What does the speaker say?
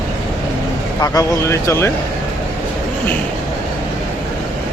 ফাঁকা বললেই চলে।